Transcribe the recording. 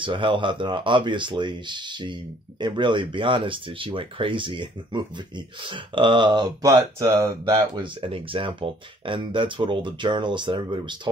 So Hell Hath No, obviously, she, and really, be honest, she went crazy in the movie. But that was an example. And that's what all the journalists and everybody was talking.